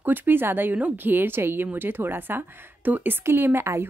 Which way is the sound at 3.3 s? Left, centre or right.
Right.